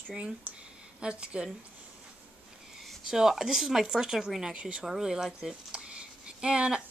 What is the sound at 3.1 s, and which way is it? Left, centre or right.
Speech, centre.